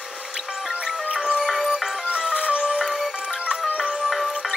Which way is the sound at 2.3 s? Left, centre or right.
Right.